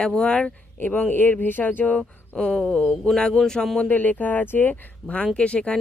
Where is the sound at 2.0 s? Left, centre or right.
Centre.